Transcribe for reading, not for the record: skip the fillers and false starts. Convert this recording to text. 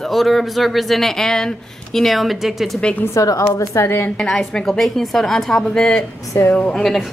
Odor absorbers in it, and you know I'm addicted to baking soda all of a sudden, and I sprinkle baking soda on top of it. So I'm gonna